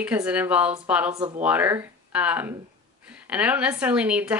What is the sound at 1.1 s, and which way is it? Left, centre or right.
Speech, right.